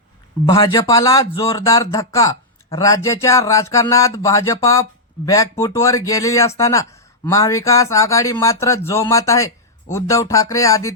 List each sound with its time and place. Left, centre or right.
0.4 s speech: centre